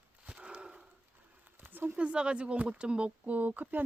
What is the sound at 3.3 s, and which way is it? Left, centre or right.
Speech, right.